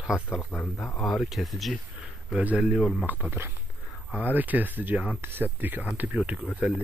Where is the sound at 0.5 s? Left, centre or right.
Left.